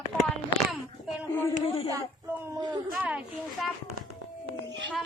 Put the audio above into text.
กรเหี้ยมเป็นคนรู้จักลงมือฆ่าชิงทรัพย์ ทำ